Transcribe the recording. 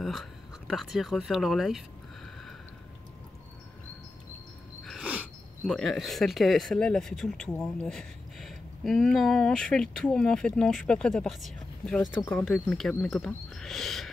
Repartir, refaire leur life. Bon, celle-là, elle a fait tout le tour. Hein. Non, je fais le tour, mais en fait, non, je suis pas prête à partir. Je vais rester encore un peu avec mes copains.